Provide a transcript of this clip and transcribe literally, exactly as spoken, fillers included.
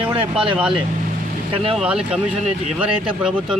కూడా చెప్పాలి వాళ్ళే. ఇక్కడనే వాళ్ళు కమిషన్ ఎవరైతే ప్రభుత్వం.